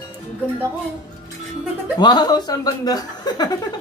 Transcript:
Ang ganda ko. Wow, saan banda?